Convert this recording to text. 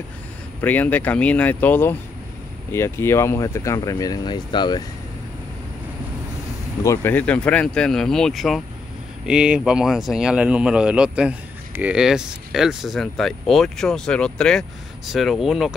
Prende, camina y todo. Y aquí llevamos este Camry, miren, ahí está, ¿ves? Golpecito enfrente, no es mucho. Y vamos a enseñarle el número de lote, que es el 6803 01.